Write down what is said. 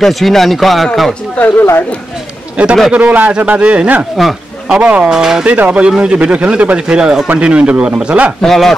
छुइनँ अनि। ए तपाईँको रोल आएछ बाजे होइन? अब त्यही त, अब यो म्युजिक भिडियो खेल्नु, त्यो पछि फेरि कन्टिन्यू इन्टरभ्यू गर्नुपर्छ ल। ल।